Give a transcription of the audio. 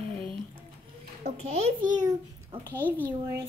Okay, viewers.